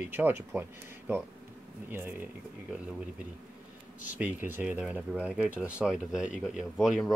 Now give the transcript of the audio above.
charger point. Got, you know, you got little itty bitty speakers here, there, and everywhere. Go to the side of it, you got your volume.